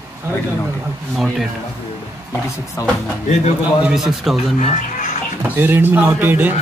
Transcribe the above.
Redmi Note 8। Note 8। ये भी 6000 में। ये भी 6000 में। ये Redmi Note 8 है।